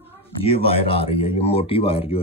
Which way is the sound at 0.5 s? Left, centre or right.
Left.